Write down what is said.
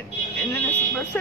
ان أنا.